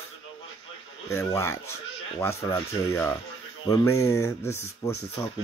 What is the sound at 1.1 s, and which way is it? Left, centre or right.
Speech, centre.